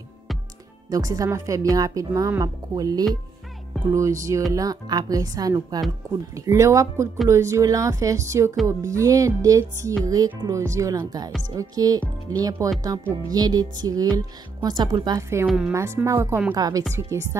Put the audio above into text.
Donk se sa m ap fè byen rapidman, m ap kole closure lan, apre sa nou pral koud li. Lè w ap koud closure lan, fè si ke w byen detire closure lan, guys, ok? Li enpòtan pou byen detire l, konsa pou l pa fè yon mas. M pa wè kòman m kapab eksplike sa.